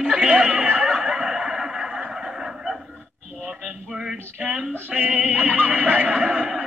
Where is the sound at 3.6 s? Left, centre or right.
Centre.